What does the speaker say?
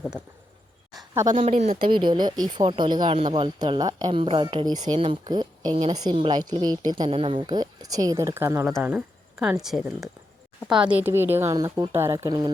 അപ്പോൾ നമ്മുടെ ഇന്നത്തെ വീഡിയോയിൽ ഈ ഫോട്ടോയിൽ കാണുന്ന പോലത്തുള്ള എംബ്രോയ്ഡറി ഡിസൈൻ നമുക്ക് എങ്ങനെ സിമ്പിളായിട്ട് വീട്ടിൽ തന്നെ നമുക്ക് ചെയ്തെടുക്കാം എന്നുള്ളതാണ് കാണിച്ചു തരുന്നത്. അപ്പോൾ ആദ്യമായിട്ട് വീഡിയോ കാണുന്ന കൂട്ടുകാരൊക്കെ ഉണ്ടെങ്കിൽ